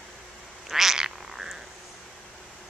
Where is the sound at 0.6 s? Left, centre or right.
Centre.